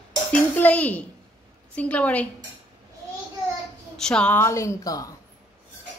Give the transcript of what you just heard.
సింక్లో సింక్లో పడే చాలు ఇంకా.